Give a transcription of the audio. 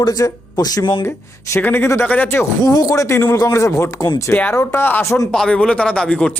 পড়েছে পশ্চিমবঙ্গে, সেখানে কিন্তু দেখা যাচ্ছে হু হু করে তৃণমূল কংগ্রেসের ভোট কমছে। 13টা আসন পাবে বলে তারা দাবি করছে।